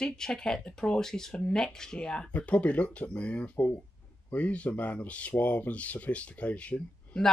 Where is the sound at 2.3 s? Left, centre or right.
Left.